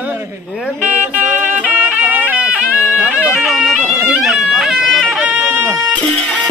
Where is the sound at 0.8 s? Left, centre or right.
Right.